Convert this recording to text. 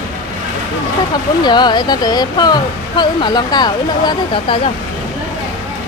Khắp bốn giờ, ta để phao mà lòng cao, nó ra thế ta rồi.